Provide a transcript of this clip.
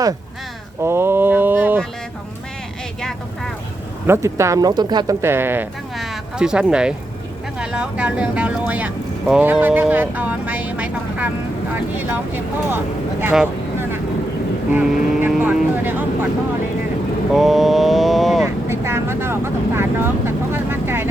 อ่า อ๋อ เสื้อมาเลยของแม่เอ้ยย่าต้นข้าว แล้วติดตามน้องต้นข้าวตั้งแต่ ตั้งแต่เขา ซีซั่นไหน ตั้งแต่ร้องดาวเรืองดาวโรยอ่ะ อ๋อ แล้วก็ตั้งแต่ตอนไม้ทองคำตอนที่ร้องเพลงพ่อ ครับ นั่นน่ะ อืม จะกอดเธอในอ้อมกอดพ่อเลยนั่นน่ะ อ๋อ ติดตามมาตลอดก็สงสารน้อง แต่เขาก็มั่นใจ